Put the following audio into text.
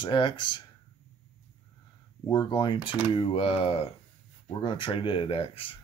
X. We're going to trade it at X.